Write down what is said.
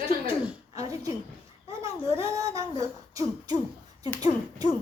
ເອົາ ຈຶງ ເດີ ນາງເດີ ເດີ ນາງເດີ ຈຶງ ຈຶງ ຈຶງ ຈຶງ ຈຶງ.